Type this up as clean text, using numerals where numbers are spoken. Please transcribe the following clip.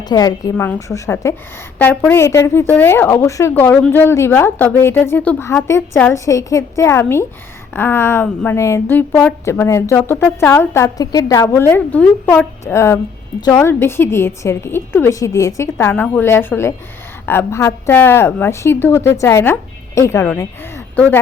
আর কি মাংসর সাথে। তারপরে এটার ভিতরে অবশ্যই গরম জল দিবা, তবে এটা যেহেতু ভাতের চাল সেই ক্ষেত্রে আমি মানে দুই পট, মানে যতটা চাল তার থেকে ডাবলের দুই পট জল বেশি দিয়েছি আর কি, একটু বেশি দিয়েছি, তা না হলে আসলে ভাতটা সিদ্ধ হতে চায় না এই কারণে। তো।